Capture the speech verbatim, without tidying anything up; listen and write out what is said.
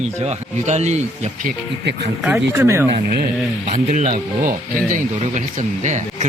이죠. 유달리 옆에 잎의 간격이 깔끔해요. 좋은 난을 네. 만들라고 굉장히 노력을 했었는데.